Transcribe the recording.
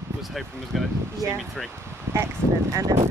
Was hoping was going to see me through. Excellent. And